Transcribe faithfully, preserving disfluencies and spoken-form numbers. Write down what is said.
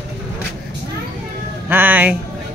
Hi.